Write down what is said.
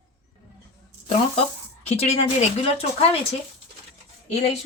3 cup ખીચડીના જે regular ચોખા આવે છે એ લઈશું.